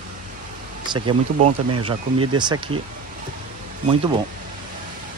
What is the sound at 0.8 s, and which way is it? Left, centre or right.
Speech, centre.